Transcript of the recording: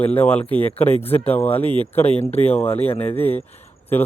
వెళ్ళే వాళ్ళకి ఎక్కడ ఎగ్జిట్ అవ్వాలి, ఎక్కడ ఎంట్రీ అవ్వాలి అనేది.